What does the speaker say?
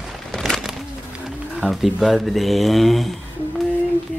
Happy birthday. Thank you.